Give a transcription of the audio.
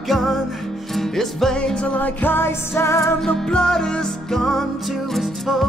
Gun. His veins are like ice and the blood has gone to his toes.